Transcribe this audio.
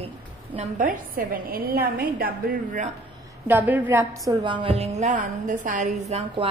Number 7. எல்லாமே double rape சொல்லுவாங்க இல்லைங்களா, அந்த சாரீஸ் தான்.